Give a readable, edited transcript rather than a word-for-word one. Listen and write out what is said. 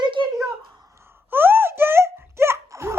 Geliyor. Aa, gel gel.